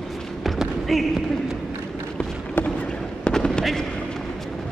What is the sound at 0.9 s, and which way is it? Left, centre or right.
Speech, centre.